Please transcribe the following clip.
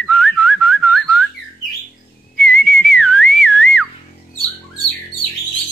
(no speech)